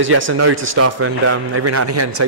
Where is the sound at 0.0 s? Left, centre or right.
Right.